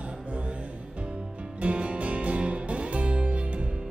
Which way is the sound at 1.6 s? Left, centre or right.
Right.